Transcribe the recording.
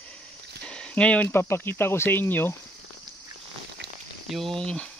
Ngayon, papakita ko sa inyo yung